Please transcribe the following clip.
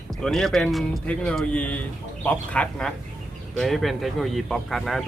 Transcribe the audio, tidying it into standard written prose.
ตัวนี้เป็นเทคโนโลยี pop cut นะ ตัวนี้เป็นเทคโนโลยี pop cut นะ